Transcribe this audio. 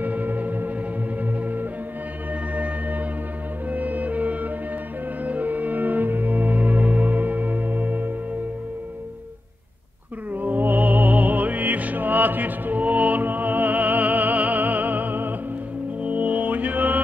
Kroi fshatit tonë.